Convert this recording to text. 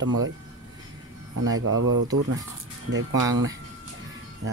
Mới. Con này có Bluetooth này, dây quang này.